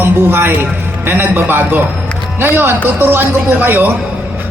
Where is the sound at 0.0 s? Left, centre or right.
Right.